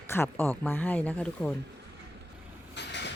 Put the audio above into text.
ขับออกมาให้นะคะทุกคน